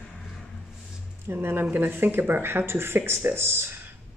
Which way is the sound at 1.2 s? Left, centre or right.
Right.